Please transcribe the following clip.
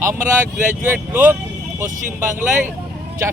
আমরা গ্র্যাজুয়েট লোক পশ্চিমবাংলায়।